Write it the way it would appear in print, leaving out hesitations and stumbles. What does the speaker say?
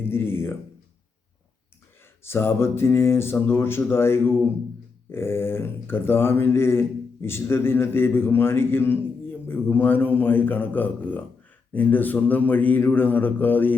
പിന്തിരിയുക. സാബത്തിനെ സന്തോഷദായകവും കർത്താവിന്റെ വിശുദ്ധ ദിനത്തെ ബഹുമാനവുമായി കണക്കാക്കുക. നിന്റെ സ്വന്തം വഴിയിലൂടെ നടക്കാതെ.